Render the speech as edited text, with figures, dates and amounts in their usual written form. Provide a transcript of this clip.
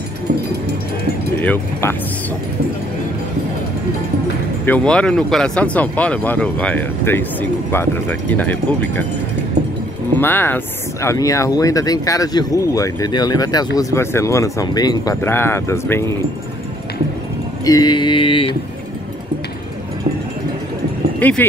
Eu passo. Eu moro no coração de São Paulo, eu moro, vai, a 3, 5 quadras aqui na República. Mas a minha rua ainda tem cara de rua, entendeu? Lembra até as ruas de Barcelona, são bem quadradas, bem... E... Enfim.